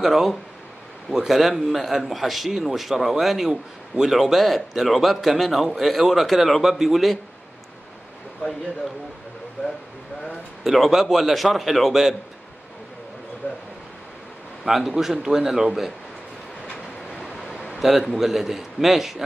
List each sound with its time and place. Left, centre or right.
0.0 s a man's voice: centre
10.6 s a man's voice: centre
13.4 s a sound: left
14.6 s a man's voice: centre
17.7 s a man's voice: centre